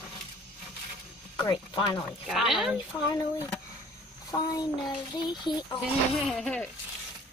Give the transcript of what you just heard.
Great, finally, finally, finally, finally. Oh.